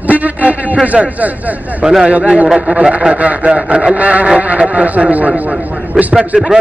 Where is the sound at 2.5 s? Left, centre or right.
Right.